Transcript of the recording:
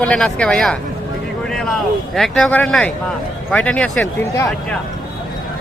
বললেন আজকে ভাইয়া? একটাও করেন নাই? কয়টা নিয়ে আসছেন? তিনটা।